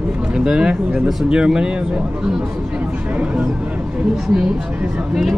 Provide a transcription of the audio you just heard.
Ganda na. Ganda sa Germany. Please note that.